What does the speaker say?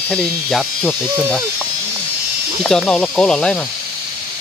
Thế nên giá chuột để chuột đó. Khi cho nó cố là lấy mà.